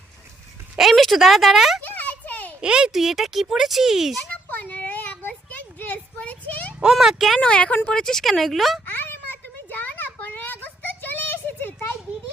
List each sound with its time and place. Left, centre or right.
0.8 s a child's voice: centre
1.8 s a sound: left
2.6 s a child's voice: centre
4.4 s a sound: left
7.0 s speech: centre
7.3 s a child's voice: centre
8.9 s children playing: left